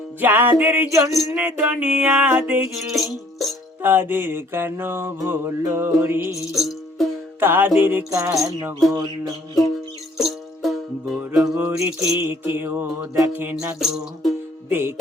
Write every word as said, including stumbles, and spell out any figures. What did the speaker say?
যাদের জন্য দুনিয়া দেখলে তাদের কেন ভুলো রে, তাদের কেন ভুলো? বড় বুড়িকে কেউ দেখে না গো। দেখ।